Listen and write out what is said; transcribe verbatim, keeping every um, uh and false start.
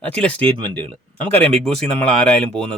ചില സ്റ്റേറ്റ്മെൻറ്റുകൾ. നമുക്കറിയാം, ബിഗ് ബോസിൽ നമ്മൾ ആരായാലും പോകുന്നത്.